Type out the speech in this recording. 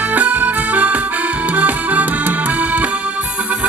(no speech)